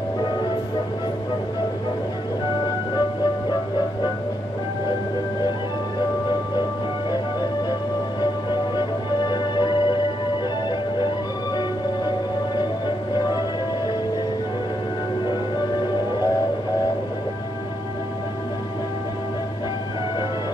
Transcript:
(no speech)